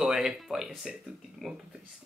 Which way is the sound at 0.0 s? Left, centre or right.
Centre.